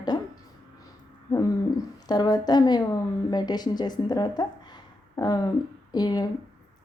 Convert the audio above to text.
తర్వాత మేము మెడిటేషన్ చేసిన తర్వాత ఈ.